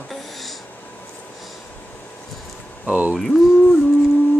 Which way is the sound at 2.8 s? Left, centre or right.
Right.